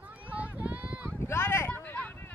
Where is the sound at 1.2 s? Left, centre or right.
Left.